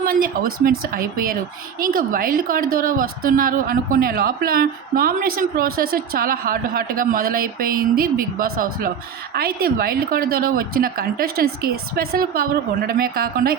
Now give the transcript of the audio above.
మంది హౌస్మేట్స్ అయిపోయారు. ఇంకా వైల్డ్ కార్డ్ ద్వారా వస్తున్నారు అనుకునే లోపల నామినేషన్ ప్రాసెస్ చాలా హార్డ్గా మొదలైపోయింది బిగ్ బాస్ హౌస్లో. అయితే వైల్డ్ కార్డ్ ద్వారా వచ్చిన కంటెస్టెంట్స్కి స్పెషల్ పవర్ ఉండడమే కాకుండా.